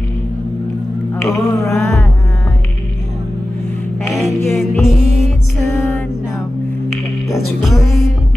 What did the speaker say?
Alright. And you need to know that you keep.